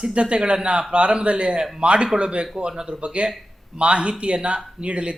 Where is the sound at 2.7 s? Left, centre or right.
Right.